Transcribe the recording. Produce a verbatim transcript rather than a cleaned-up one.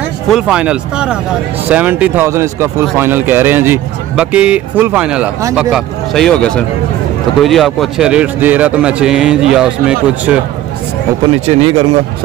Full final? सतारह हज़ार। Seventy thousand इसका फुल फाइनल कह रहे हैं जी। बाकी फुल फाइनल है? हाँ जी। पक्का सही हो गया सर। तो कोई जी आपको अच्छे रेट्स दे रहा है तो मैं चेंज या उसमें कुछ ऊपर नीचे नहीं करूँगा।